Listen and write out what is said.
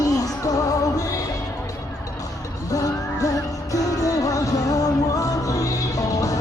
Story. 그대와 영원히.